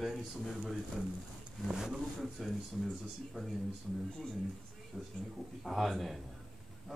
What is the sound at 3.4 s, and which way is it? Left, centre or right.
Speech, centre.